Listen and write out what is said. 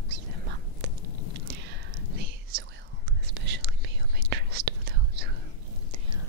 A month. These will especially be of interest for those who